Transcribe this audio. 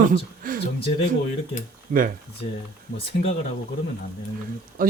정제되고 이렇게 네. 이제 뭐 생각을 하고 그러면 안 되는 겁니다. 아니.